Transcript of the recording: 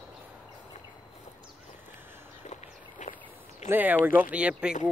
Now we got the epic